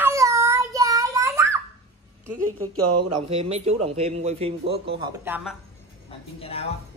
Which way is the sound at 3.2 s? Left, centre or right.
Centre.